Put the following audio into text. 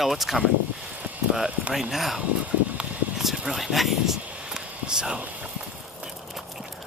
Know what's coming. But right now, it's really nice. So.